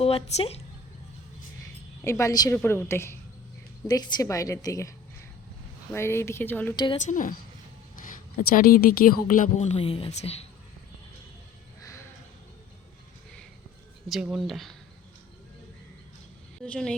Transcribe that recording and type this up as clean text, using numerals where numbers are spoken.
আছে এই বালিশের উপরে উঠে দেখছে বাইরের দিকে। বাইরে এইদিকে জল উঠে গেছে না, আর চারিদিকে হোগলা বন হয়ে গেছে। যে বনটা দুজন।